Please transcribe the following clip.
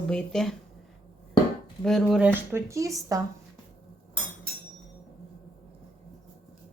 Робити. Беру решту тіста.